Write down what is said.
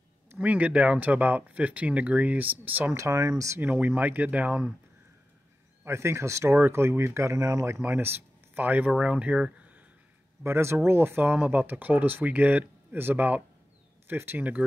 We can get down to about 15 degrees. Sometimes, you know, we might get down, I think historically we've gotten down like -5 around here. But as a rule of thumb, about the coldest we get is about 15 degrees.